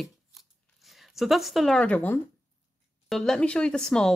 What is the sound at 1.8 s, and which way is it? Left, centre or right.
Speech, left.